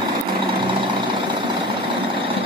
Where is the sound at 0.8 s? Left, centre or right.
Centre.